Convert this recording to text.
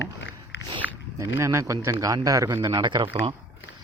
என்னென்னா கொஞ்சம் காண்டாக இருக்கும் இந்த நடக்கிறப்ப தான்.